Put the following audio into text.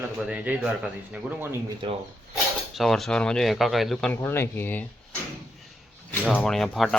બધા જય દ્વારકાધીશ ને ગુડ મોર્નિંગ મિત્રો. સવાર સવારમાં જોઈએ કાકાએ દુકાન ખોલી નાખી છે. જો આપણે અહીંયા ફાટા.